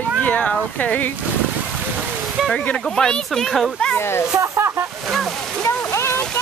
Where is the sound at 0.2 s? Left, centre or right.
Left.